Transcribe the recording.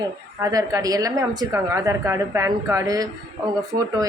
Aadhaar card எல்லாமே அமைச்சிருக்காங்க. Aadhaar card, pan card, அவங்க ஃபோட்டோ.